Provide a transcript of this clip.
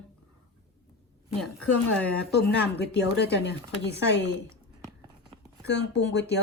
เนี่ยเครื่องต้มน้ำก๋วยเตี๋ยวเด้อจ้ะเนี่ยเขาจะใส่ เครื่องปรุงก๋วยเตี๋ยว